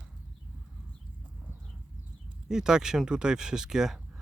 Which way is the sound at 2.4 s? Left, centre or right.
Centre.